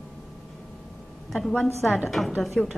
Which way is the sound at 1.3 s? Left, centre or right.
Centre.